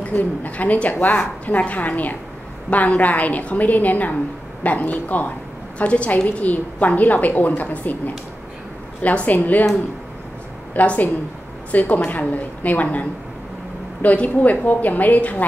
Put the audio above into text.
ขึ้นนะคะ เนื่องจากว่าธนาคารเนี่ย บางรายเนี่ยเขาไม่ได้แนะนำแบบนี้ก่อน เขาจะใช้วิธีวันที่เราไปโอนกรรมสิทธิ์เนี่ย แล้วเซ็นเรื่อง แล้วเซ็นซื้อกรมธรรม์เลยในวันนั้น โดยที่ผู้บริโภคยังไม่ได้แถล